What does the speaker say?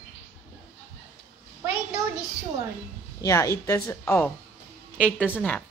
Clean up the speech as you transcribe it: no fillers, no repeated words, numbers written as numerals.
Why do this one? Yeah, it doesn't. Oh, it doesn't have.